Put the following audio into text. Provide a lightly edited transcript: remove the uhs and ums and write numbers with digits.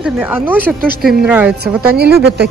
А носят то, что им нравится. Вот они любят такие.